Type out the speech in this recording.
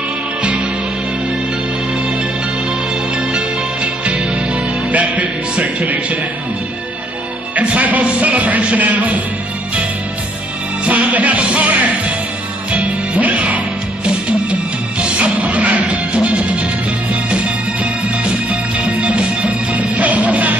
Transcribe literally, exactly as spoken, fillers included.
Back in circulation now. It's time for celebration now. Time to have a party. Yeah! A party! Go.